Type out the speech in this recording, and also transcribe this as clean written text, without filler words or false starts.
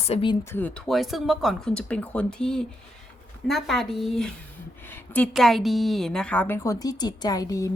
ศวินถือถ้วย ซึ่งเมื่อก่อนคุณจะเป็นคนที่ หน้าตาดี จิตใจดีนะคะ เป็นคนที่จิตใจดี